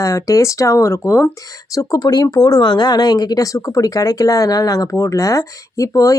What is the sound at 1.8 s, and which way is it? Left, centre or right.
Speech, left.